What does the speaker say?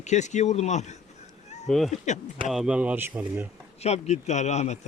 Keskiyi vurdum abi. Aa, ben karışmadım ya. Şap gitti rahmetli.